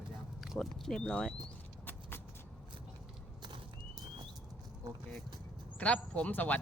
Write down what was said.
กดเรียบร้อย โอเค ครับผมสวัส